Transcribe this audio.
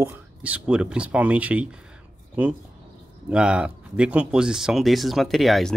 Escura, principalmente aí com a decomposição desses materiais, né?